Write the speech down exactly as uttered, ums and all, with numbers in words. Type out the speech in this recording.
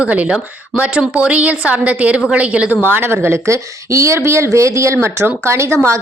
களிலும் மற்றும் பொறியியல் சார்ந்த தேர்வுகளை எழுதும் மாணவர்களுக்கு இயற்பியல், வேதியியல் மற்றும் கணிதம்.